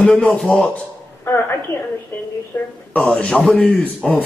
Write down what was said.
No, what? I can't understand you, sir. Japanese.